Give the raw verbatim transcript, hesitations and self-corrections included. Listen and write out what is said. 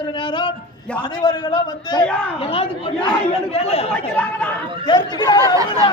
நேரம் அனைவர்களும் வந்து எல்லாத்துக்கும் எனக்கு பொட்டு வைக்கிறாங்களா? தெரிஞ்சுக்கிறாங்க அவங்களே.